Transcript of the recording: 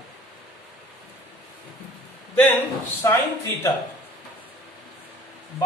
Then sin theta.